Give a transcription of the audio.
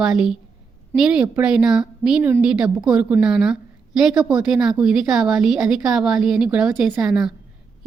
నేను ఎప్పుడైనా మీ నుండి డబ్బు కోరుకున్నానా? లేకపోతే నాకు ఇది కావాలి, అది కావాలి అని గొడవ చేశానా?